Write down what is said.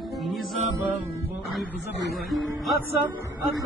Не забывай WhatsApp.